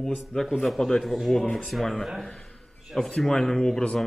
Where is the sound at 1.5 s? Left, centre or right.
Centre.